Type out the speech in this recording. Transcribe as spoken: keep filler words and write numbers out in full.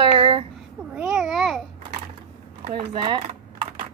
What is that?